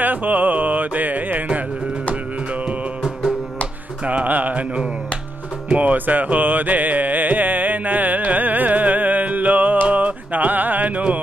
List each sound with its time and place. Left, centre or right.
0.0 s music: right
4.0 s speech: right
4.3 s music: right